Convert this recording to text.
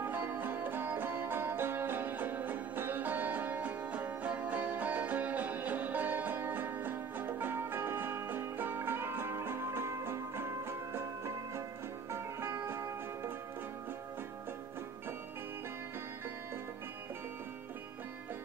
(no speech)